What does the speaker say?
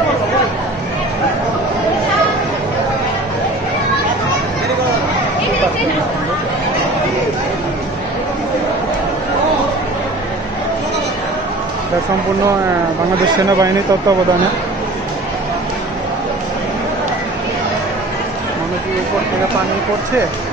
এটা সম্পূর্ণ বাংলাদেশ সেনাবাহিনীর তত্ত্বাবধানে। মানুষ উপর থেকে পানি পড়ছে।